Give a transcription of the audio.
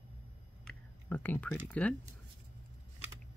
Looking pretty good.